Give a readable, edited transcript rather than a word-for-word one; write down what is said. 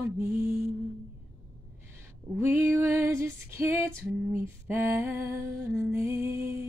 Me. We were just kids when we fell in.